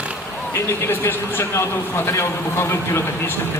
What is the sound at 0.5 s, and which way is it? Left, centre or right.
A man's voice, left.